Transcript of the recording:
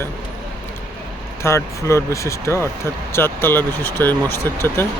Third floor বিশিষ্ট, অর্থাৎ চারতলা বিশিষ্ট এই মসজিদটাতে।